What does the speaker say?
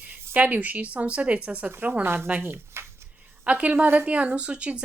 त्या दिवशी संसदेचं सत्र होणार नाही. अखिल भारतीय अनुसूचित.